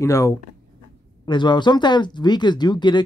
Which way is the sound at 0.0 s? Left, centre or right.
Centre.